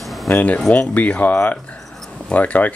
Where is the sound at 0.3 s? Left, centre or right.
Left.